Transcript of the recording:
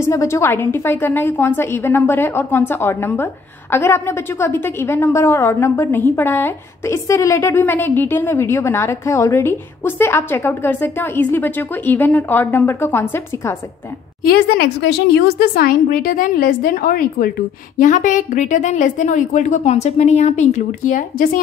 जिसमें बच्चों को आइडेंटिफाई करना है कि कौन सा इवन नंबर है और कौन सा ऑड नंबर। अगर आपने बच्चों को अभी तक इवन नंबर और ऑड नंबर नहीं पढ़ाया है तो इससे रिलेटेड भी मैंने एक डिटेल में वीडियो बना रखा है ऑलरेडी, उससे आप चेकआउट कर सकते हैं और इजीली बच्चों को इवन और ऑड नंबर का कॉन्सेप्ट सिखा सकते हैं। Here is the next question, use the sign greater than, less than और इक्वल टू। यहाँ पे एक greater than, less than और इक्वल टू का कॉन्सेप्ट मैंने यहाँ पे इंक्लूड किया है। जैसे